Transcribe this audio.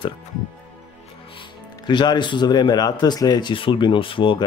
Crkvom. Križari su za vreme rata, sledeći sudbinu svoga